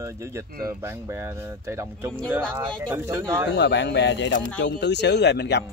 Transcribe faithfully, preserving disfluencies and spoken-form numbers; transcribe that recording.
Giữ dịch bạn bè chạy đồng chung đó. Tứ xứ. Đúng rồi, bạn bè chạy đồng chung tứ xứ rồi mình gặp.